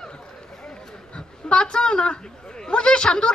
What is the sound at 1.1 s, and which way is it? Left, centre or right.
A man's voice, left.